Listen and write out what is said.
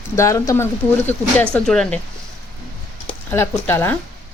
దారంతో మనకి పువ్వులకి కుట్టేస్తాం చూడండి, అలా కుట్టాలా.